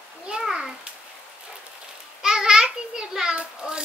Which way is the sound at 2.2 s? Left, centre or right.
Centre.